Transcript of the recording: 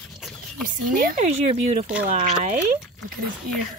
You see now? There's your beautiful eye. Look at his ear.